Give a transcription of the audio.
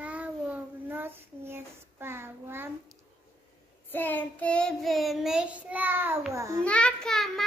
Całą noc nie spałam, sępy wymyślałam. Naka.